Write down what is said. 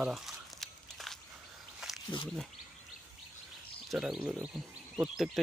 দেখুন চারাগুলো দেখুন, প্রত্যেকটা।